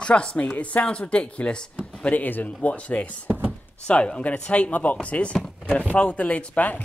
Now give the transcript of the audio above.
Trust me, it sounds ridiculous, but it isn't. Watch this. So I'm going to take my boxes, I'm going to fold the lids back.